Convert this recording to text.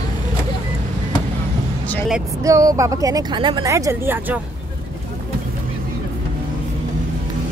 Let's go. बाबा कहने खाना बनाया, जल्दी आ जाओ।